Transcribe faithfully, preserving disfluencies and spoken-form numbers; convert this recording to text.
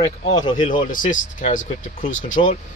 Auto hill hold assist. The car is equipped with cruise control.